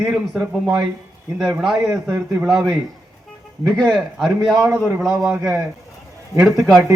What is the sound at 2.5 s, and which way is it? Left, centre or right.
Speech, right.